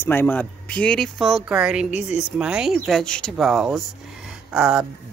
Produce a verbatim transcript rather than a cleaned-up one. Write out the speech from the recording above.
My mga beautiful garden. This is my vegetables. Uh,